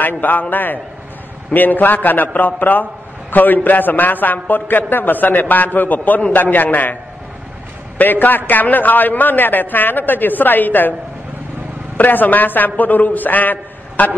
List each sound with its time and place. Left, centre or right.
0.0 s a man's voice: left
8.0 s a man's voice: left
12.0 s a man's voice: left